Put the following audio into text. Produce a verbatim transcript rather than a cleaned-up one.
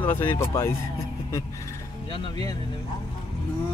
Vas a venir, papá? Dice. Ya no viene. No.